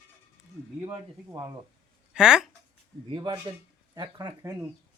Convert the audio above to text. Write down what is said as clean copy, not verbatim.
বিয়ে বাড়িতে থেকে ভালো। হ্যাঁ, বিয়ে বাড়িতে একখানা খেয়ে নুন।